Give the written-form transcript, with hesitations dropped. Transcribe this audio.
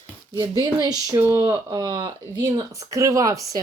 Єдине, що він скривався.